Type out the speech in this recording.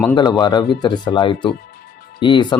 ಮಂಗಳವಾರ ವಿತರಿಸಲಾಯಿತು. ಈ.